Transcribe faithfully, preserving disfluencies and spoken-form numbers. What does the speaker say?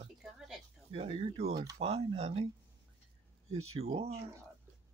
You got it, though. Yeah, you're doing fine, honey. Yes, you are.